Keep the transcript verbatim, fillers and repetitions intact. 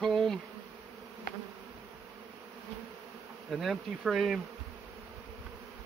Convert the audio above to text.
Comb, an empty frame.